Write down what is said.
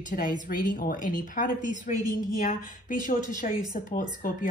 Today's reading or any part of this reading here. Be sure to show your support, Scorpio.